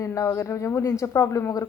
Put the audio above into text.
वगैरे म्हणजे मुलींचे प्रॉब्लेम वगैरे.